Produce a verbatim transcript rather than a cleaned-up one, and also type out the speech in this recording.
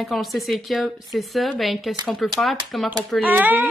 Quand on sait c'est qu'il c'est ça, ben qu'est-ce qu'on peut faire puis comment qu'on peut l'aider.